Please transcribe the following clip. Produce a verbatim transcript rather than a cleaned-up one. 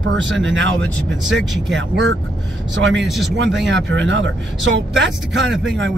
Person, and now that she's been sick, she can't work. So, I mean, it's just one thing after another. So that's the kind of thing I would.